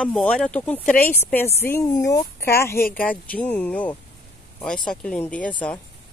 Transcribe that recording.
Amora, eu tô com 3 pezinhos carregadinho. Olha só que lindeza, ó.